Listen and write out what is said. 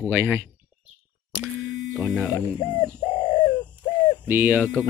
Gáy hay. Còn đi cốc.